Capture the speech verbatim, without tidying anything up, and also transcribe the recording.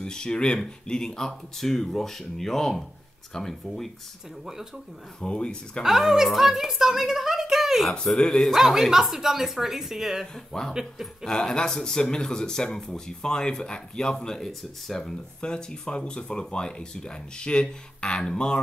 The Shirim leading up to Rosh and Yom. It's coming, four weeks. I don't know what you're talking about. Four weeks, it's coming. Oh, it's time for you to start making the honey cake. Absolutely. It's coming. Well, We must have done this for at least a year. Wow. Uh, and that's at seven, Mincha's at seven forty-five. At Yavna, it's at seven thirty-five, also followed by a Suda and Shir and Mara.